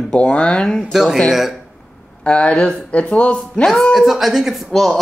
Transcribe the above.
Born. They'll hate it. It's a little, no. I think it's, well,